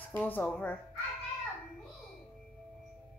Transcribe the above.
School's over.